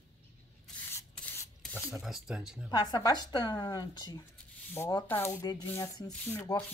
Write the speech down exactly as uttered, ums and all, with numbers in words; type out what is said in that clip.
Passa bastante, né? Passa bastante. Bota o dedinho assim em cima, eu gosto.